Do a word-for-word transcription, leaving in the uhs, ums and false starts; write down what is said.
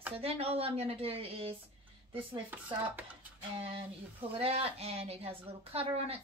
So then all I'm gonna do is this lifts up and you pull it out, and it has a little cutter on it.